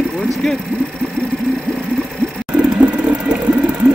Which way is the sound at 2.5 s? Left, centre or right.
Centre.